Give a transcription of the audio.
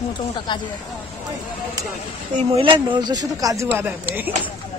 মোটা মোটা কাজু বাদাম। এই মহিলার নজর শুধু কাজু বাদামে।